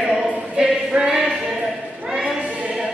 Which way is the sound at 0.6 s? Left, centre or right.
Right.